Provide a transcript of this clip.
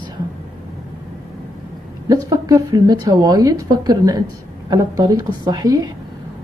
لا تفكر في المتى وايد، فكر ان أنت على الطريق الصحيح.